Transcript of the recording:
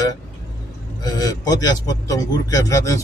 Podjazd pod tą górkę w żaden